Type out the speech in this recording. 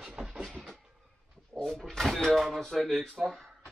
Oven på det der Anders And Ekstra.